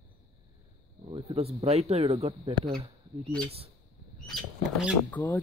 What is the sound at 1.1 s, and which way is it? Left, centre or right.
Speech, right.